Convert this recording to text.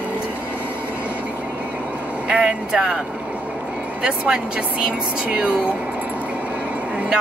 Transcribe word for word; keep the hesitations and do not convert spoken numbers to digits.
And um, this one just seems to not.